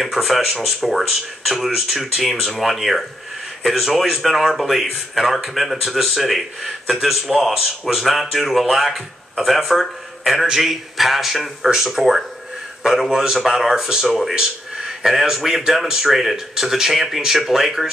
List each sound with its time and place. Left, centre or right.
0.0 s speech: centre
14.0 s speech: centre